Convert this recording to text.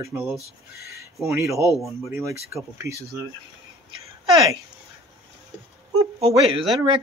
Marshmallows. Won't eat a whole one, but he likes a couple pieces of it. Hey! Whoop. Oh, wait, is that a raccoon?